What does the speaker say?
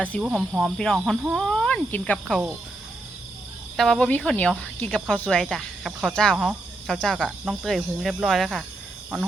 ลาซิวหอมๆพี่น้องฮ้อนๆกินกับข้าว แต่ว่าบ่มีข้าวเหนียว กินกับข้าวสวยจ้ะกับข้าวเจ้าเฮาข้าวเจ้ากับน้องเตยหุงเรียบร้อยแล้วค่ะ